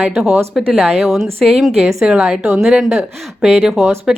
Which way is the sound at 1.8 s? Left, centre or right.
Centre.